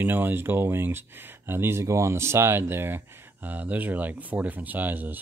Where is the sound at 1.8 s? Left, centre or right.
Right.